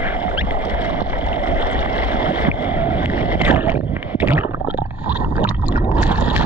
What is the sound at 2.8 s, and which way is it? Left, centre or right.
Boat, centre.